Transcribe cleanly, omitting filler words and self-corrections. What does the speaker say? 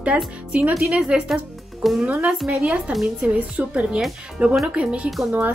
Si no tienes de estas, con unas medias también se ve súper bien. Lo bueno que en México no